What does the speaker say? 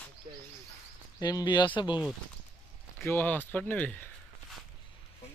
MB আছে বহুত, কেউ হটস্পট নেবে?